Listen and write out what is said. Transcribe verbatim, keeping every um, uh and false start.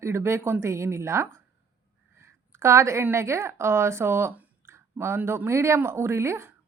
ಇಡಬೇಕು ಅಂತ ಏನಿಲ್ಲ. ಕಾದ ಎಣ್ಣೆಗೆ ಸೊ ಒಂದು ಮೀಡಿಯಮ್ ಉರಿಲಿ.